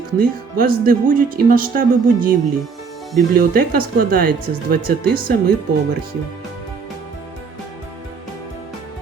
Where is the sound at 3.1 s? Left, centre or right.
Right.